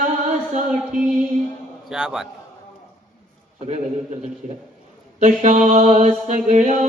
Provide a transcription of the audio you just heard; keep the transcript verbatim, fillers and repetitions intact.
साठी. क्या बात. सगळ्या गझल शिरा तशा सगळ्या.